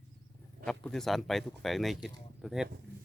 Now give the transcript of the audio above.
รับผู้โดยสารไปทุกแขวงในเขตประเทศ